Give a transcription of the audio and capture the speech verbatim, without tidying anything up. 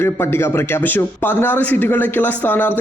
പട്ടിക പ്രഖ്യാപിച്ചു. പതിനാറ് സീറ്റുകളിലേക്കുള്ള സ്ഥാനാർത്ഥി.